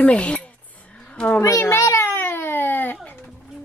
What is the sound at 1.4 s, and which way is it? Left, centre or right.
Speech, left.